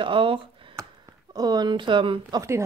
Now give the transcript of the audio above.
Auch. Und auch den